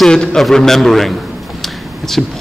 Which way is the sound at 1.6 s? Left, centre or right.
Centre.